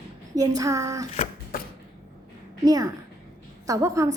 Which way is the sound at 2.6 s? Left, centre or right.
Centre.